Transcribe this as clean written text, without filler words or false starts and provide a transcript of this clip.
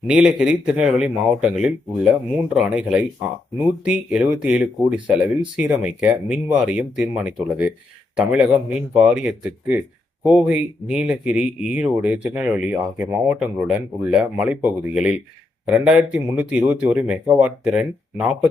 நீலகிரி, திருநெல்வேலி மாவட்டங்களில் உள்ள 3 அணைகளை 177 கோடி செலவில் சீரமைக்க மின்வாரியம் தீர்மானித்துள்ளது. தமிழக மின் வாரியத்துக்கு கோவை, நீலகிரி, ஈரோடு, திருநெல்வேலி ஆகிய மாவட்டங்களுடன் உள்ள மலைப்பகுதிகளில் 2321 மெகாவாட் திறன்.